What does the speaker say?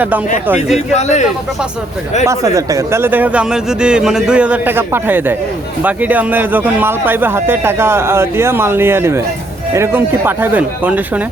দাম কত আসবে? 5,000 টাকা। তাহলে দেখা যায় আমার যদি মানে 2,000 টাকা পাঠিয়ে দেয়, বাকিটা আমার যখন মাল পাইবে হাতে টাকা দিয়ে মাল নিয়ে নেবে, এরকম কি পাঠাবেন কন্ডিশনে?